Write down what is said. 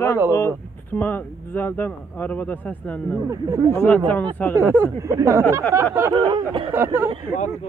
O tutma düzəldən arvada səslənirəm. Allah canını sağ eləsin.